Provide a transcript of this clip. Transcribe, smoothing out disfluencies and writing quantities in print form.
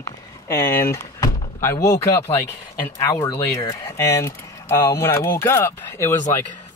And I woke up like an hour later, and when I woke up, it was like